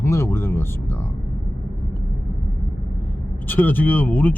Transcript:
상당히 오래된 것 같습니다. 제가 지금 오른쪽.